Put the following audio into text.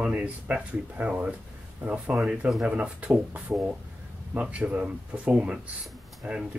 One is battery powered, and I find it doesn't have enough torque for much of performance, and